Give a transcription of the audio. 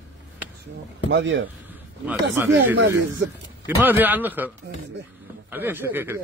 ماضية. ماضية ماضية. ماضية الزبط. ماضية على الآخر. علاش هكاك؟